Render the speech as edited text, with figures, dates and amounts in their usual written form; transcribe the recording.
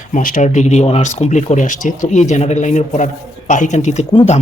Master degree, honours complete করে আসছে। তো এই জেনারেল লাইনের পড়ার বাহি কান্ট্রিতে কোনো দাম।